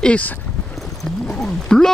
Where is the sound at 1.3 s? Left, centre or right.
Centre.